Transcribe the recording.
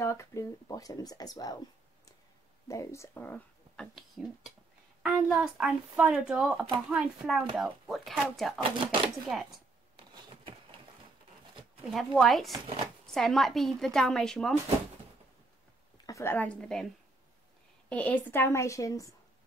Dark blue bottoms as well. Those are cute. And last and final door behind Flounder, what character are we going to get? We have white, so it might be the Dalmatian one. I thought that landed in the bin. It is the Dalmatians.